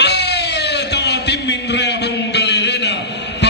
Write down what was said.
Tang timmin rea bonggalelena,